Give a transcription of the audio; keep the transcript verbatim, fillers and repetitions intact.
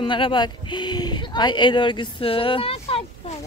Bunlara bak. Ay el örgüsü. Kaç para?